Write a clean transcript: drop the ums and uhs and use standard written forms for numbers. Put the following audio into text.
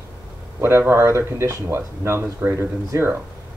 Whatever our other condition was, num is greater than 0.